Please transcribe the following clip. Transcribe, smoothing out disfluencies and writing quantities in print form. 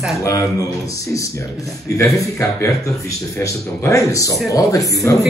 Lá no... Sim, senhor. E devem ficar perto da revista Festa também, só pode, aquilo é um